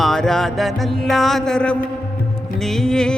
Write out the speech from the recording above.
ஆராத நல்லாதரவும் நீயே.